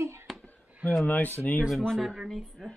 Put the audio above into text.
Well, nice and even. There's one underneath the.